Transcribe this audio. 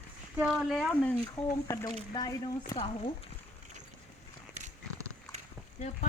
เจอแล้วหนึ่งโครงกระดูกไดโนเสาร์ เจอปะ